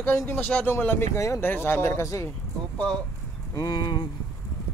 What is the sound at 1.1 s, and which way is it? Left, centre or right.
Speech, left.